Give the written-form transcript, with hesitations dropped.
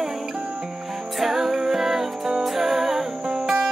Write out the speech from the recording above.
Time after time.